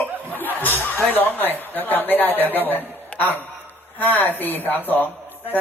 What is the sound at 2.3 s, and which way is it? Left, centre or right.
A man's voice, left.